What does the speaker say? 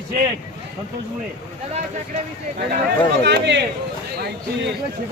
संतोष मुळे.